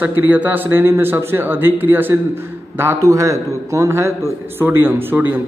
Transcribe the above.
सक्रियता श्रेणी में सबसे अधिक क्रियाशील धातु है तो कौन है? तो सोडियम। सोडियम।